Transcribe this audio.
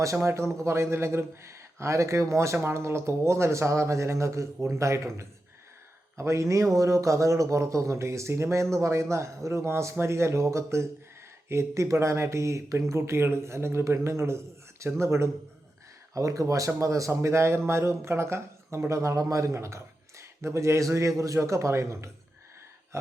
മോശമായിട്ട് നമുക്ക് പറയുന്നില്ലെങ്കിലും ആരൊക്കെയോ മോശമാണെന്നുള്ള തോന്നൽ സാധാരണ ജനങ്ങൾക്ക് ഉണ്ടായിട്ടുണ്ട്. അപ്പോൾ ഇനിയും ഓരോ കഥകൾ പുറത്തു വന്നുണ്ട്. ഈ സിനിമയെന്ന് പറയുന്ന ഒരു മാസ്മരിക ലോകത്ത് എത്തിപ്പെടാനായിട്ട് ഈ പെൺകുട്ടികൾ അല്ലെങ്കിൽ പെണ്ണുങ്ങൾ ചെന്ന് പെടും. അവർക്ക് വശം സംവിധായകന്മാരും കണക്കാണ്, നമ്മുടെ നടന്മാരും കണക്കാണ്. ഇതിപ്പോൾ ജയസൂര്യയെക്കുറിച്ചുമൊക്കെ പറയുന്നുണ്ട്.